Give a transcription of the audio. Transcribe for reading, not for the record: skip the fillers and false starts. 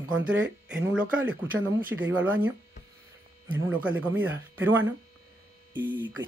Encontré en un local escuchando música, iba al baño, en un local de comidas peruano, y que